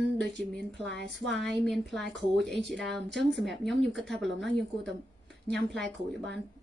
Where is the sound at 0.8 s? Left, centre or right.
Right.